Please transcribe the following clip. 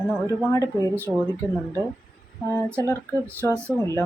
എന്ന് ഒരുപാട് പേര് ചോദിക്കുന്നുണ്ട്. ചിലർക്ക് വിശ്വാസവുമില്ല.